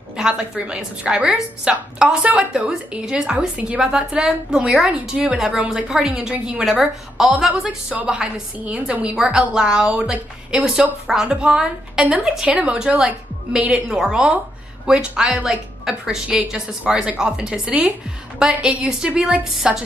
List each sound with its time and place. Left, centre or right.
0.2 s a woman's voice: centre
8.5 s a woman's voice: centre
12.4 s a woman's voice: right